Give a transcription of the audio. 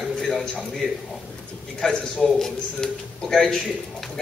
应非常强烈啊！一开始说我们是不该去啊，不该。